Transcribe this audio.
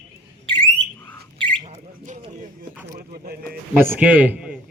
Maske.